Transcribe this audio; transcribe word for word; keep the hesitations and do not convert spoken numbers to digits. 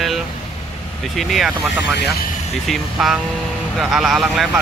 Di sini ya teman-teman ya, di simpang ke Alang-Alang Lebar.